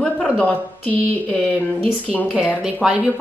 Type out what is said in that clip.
Due prodotti di skincare dei quali vi ho